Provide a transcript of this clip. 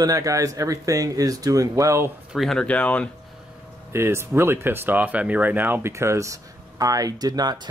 Than that, guys, everything is doing well. 300 gallon is really pissed off at me right now because I did not